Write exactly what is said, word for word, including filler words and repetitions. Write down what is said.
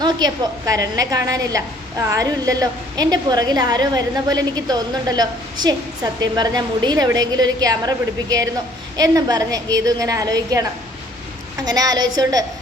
നോക്കിയപ്പോൾ കരണിനെ കാണാനില്ല. ആരുമില്ലല്ലോ. എന്റെ പുറകിൽ ആരോ വരുന്ന പോലെ എനിക്ക് തോന്നുന്നുണ്ടല്ലോ. ഷേ, സത്യം പറഞ്ഞാൽ മുടിയിൽ എവിടെയെങ്കിലും ഒരു ക്യാമറ പിടിപ്പിക്കായിരുന്നു എന്നും പറഞ്ഞ് ഗീതു ഇങ്ങനെ ആലോചിക്കണം. അങ്ങനെ ആലോചിച്ചുകൊണ്ട്.